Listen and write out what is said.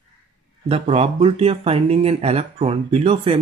The probability of finding an electron below Fermi